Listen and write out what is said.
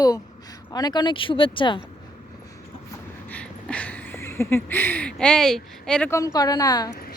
অনেক অনেক শুভেচ্ছা। এই এরকম করে না।